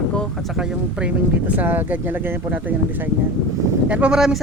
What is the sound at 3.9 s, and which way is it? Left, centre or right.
Speech, centre.